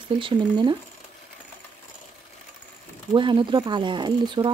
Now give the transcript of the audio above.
يفصلش مننا، وهنضرب على أقل سرعة.